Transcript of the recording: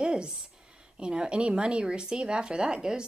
Is. You know, any money you receive after that goes